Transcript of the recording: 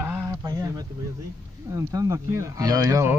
Ah, para allá. Entrando aquí. Ya.